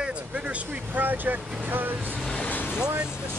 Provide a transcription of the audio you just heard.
It's a bittersweet project because, one, this